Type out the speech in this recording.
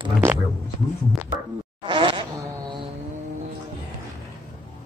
Werewolves.